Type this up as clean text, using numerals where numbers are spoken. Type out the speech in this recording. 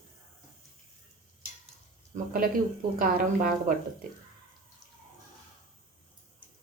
ముక్కలకి ఉప్పు కారం బాగా పట్టుద్ది.